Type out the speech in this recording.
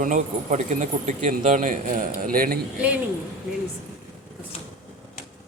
പഠിക്കുന്ന കുട്ടിക്ക് എന്താണ് ലേണിംഗ്? ലേണിംഗ്.